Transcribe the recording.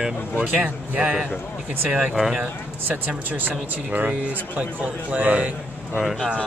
Voices? You can, yeah. You can say like, you know, set temperature 72 degrees, play Coldplay. Right.